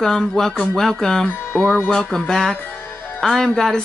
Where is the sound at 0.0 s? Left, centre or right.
Centre.